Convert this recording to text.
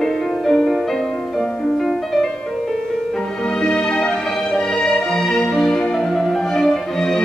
(no speech)